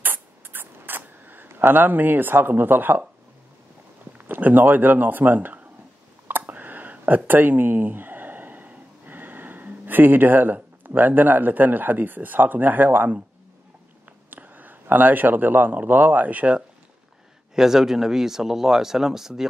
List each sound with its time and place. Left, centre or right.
0.0 s a sound: right
1.5 s speech: right
4.2 s speech: right
6.4 s a sound: right
14.3 s a man's voice: right
17.6 s speech: centre